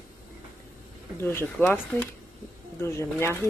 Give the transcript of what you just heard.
Дуже класний, дуже м'який.